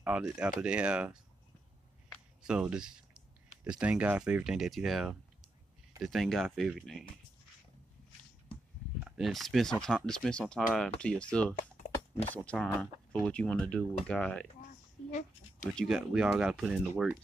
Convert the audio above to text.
Out of their house. So just thank God for everything that you have. Just thank God for everything. And spend some time to yourself. Spend some time for what you want to do with God. But we all got to put in the work.